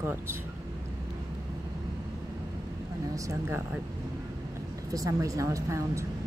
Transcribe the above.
Got when I was younger, for some reason I was found.